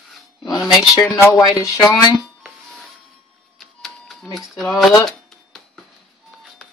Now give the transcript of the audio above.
You want to make sure no white is showing. Mix it all up.